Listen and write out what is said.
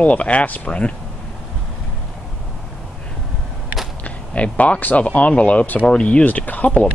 Of aspirin. A box of envelopes. I've already used a couple of